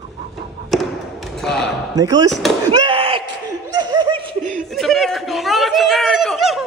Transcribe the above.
God. Nicholas? Nick! Nick! It's a miracle, bro! It's a miracle!